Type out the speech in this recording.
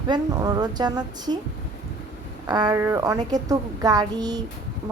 অনুরোধ জানাচ্ছি। আর অনেকে তো গাড়ি।